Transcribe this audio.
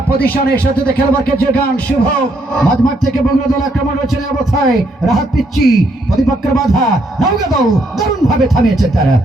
পজিশনে সাথে খেলবার ক্ষেত্রে গান শুভ। মাঝমাঠ থেকে বগুড়া দল আক্রমণ রয়েছে অবস্থায় রাহাত পিচ্ছি, প্রতিপক্ষের বাধা, নওগাঁ দল দারুণ ভাবে থামিয়েছে তারা।